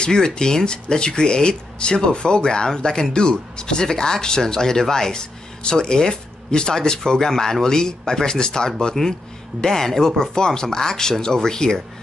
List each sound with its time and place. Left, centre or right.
0.0 s speech: centre